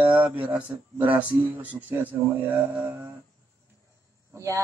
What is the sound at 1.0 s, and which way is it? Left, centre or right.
Speech, centre.